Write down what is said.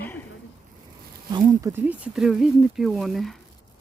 А вон, подивіться, древовідні піони.